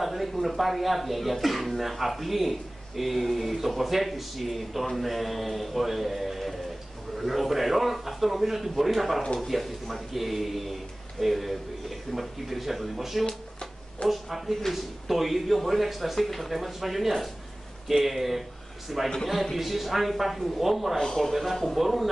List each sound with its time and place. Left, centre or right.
0.0 s speech: centre
13.2 s speech: left
14.0 s speech: centre
21.0 s speech: centre
21.3 s speech: centre